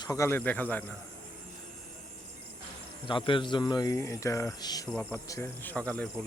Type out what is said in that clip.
সকালে দেখা যায় না, রাতের জন্যই এটা শোভা পাচ্ছে। সকালে ফুল।